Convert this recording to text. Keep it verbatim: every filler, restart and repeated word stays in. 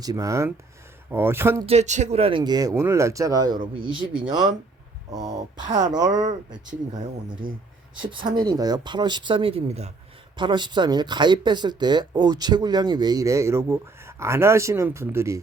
지만 어, 현재 채굴하는 게 오늘 날짜가 여러분 이십이 년 어, 팔월 며칠인가요? 오늘이 십삼 일인가요? 팔월 십삼 일입니다. 팔월 십삼 일 가입했을 때 어, 채굴량이 왜 이래? 이러고 안 하시는 분들이.